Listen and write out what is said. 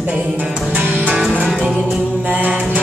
Baby, I'm making you mad.